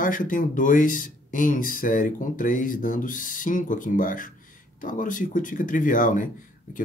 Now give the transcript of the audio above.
Embaixo eu tenho 2 em série com 3, dando 5 aqui embaixo. Então agora o circuito fica trivial, né? Aqui eu